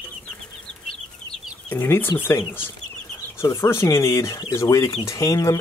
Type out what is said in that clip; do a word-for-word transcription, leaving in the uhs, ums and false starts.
And you need some things. So the first thing you need is a way to contain them.